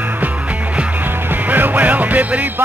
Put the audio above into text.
Well, well, bippity.